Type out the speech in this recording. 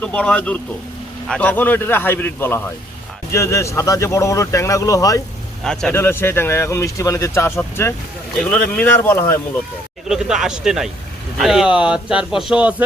বড় হয় দ্রুত, তখন ওইটা হাইব্রিড বলা হয়। যে যে সাদা যে বড় বড় ট্যাংরাগুলো হয়, এটা হলো সেই ট্যাংরা। এখন মিষ্টি পানিতে চাষ হচ্ছে, এগুলোর মিনার বলা হয় মূলত। এগুলো কিন্তু আসতে নাই। 400-500 আছে।